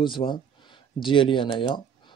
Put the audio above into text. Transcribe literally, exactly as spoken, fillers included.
Besoins ديالي انايا.